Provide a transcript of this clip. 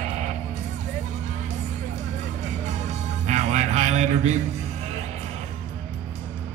Now that Highlander beep.